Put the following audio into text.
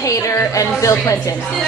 Hader and Bill Clinton.